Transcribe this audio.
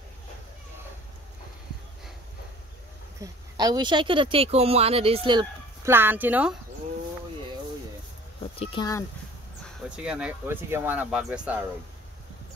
Okay. I wish I could have taken home one of these little plant, you know. Oh yeah, oh yeah. But you can't. What you gonna want to bag the star?